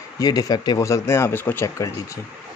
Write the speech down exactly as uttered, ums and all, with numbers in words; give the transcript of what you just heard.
ये डिफेक्टिव हो सकते हैं, आप इसको चेक कर लीजिए।